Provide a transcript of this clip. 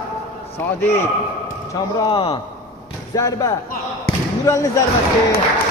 Sadiq, Kamran, zərbə, Nurəlinin zərbəsi.